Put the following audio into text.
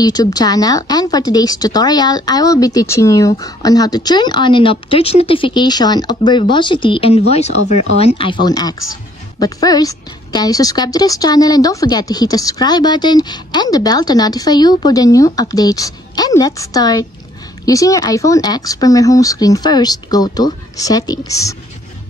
YouTube channel, and for today's tutorial, I will be teaching you on how to turn on and off touch notification of verbosity and voiceover on iPhone X. But first, kindly subscribe to this channel and don't forget to hit the subscribe button and the bell to notify you for the new updates. And let's start! Using your iPhone X from your home screen first, go to Settings.